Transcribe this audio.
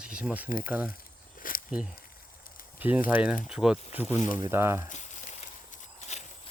심었으니까는 이 빈 사이는 죽은 놈이다.